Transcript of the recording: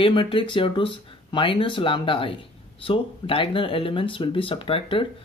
A matrix you have to minus lambda I. So diagonal elements will be subtracted.